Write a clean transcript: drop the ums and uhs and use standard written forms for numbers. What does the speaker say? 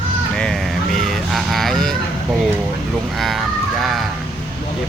นี่มีอาไอซ์ปู่ลุงอามย่า พี่